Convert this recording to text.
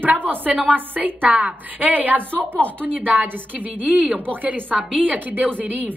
Para você não aceitar, ei, as oportunidades que viriam, porque ele sabia que Deus iria